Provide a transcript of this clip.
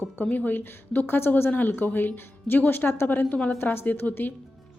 खूप कमी होईल, दुःखाचं वजन हलकं होईल. जी गोष्ट आत्तापर्यंत तुम्हाला त्रास देत होती.